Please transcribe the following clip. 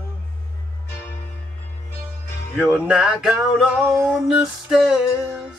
You're not down on the stairs.